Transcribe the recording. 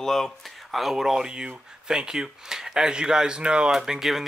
Below. I owe it all to you. Thank you. As you guys know, I've been giving